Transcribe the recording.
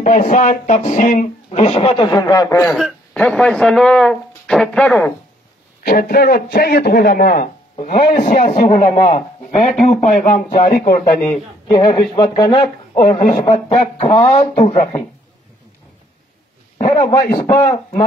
پیسان تقسیم رشوتو سُم را گویان۔ ہے فیصلو ݯھترارو جید علماء، غیر سیاسی علماء ویڈیو پیغام جاری کوریتانی کی ہے رشوت گاناک اور رشوت دیاک کھال دور راکھی۔ ہیرا وا اسپہ۔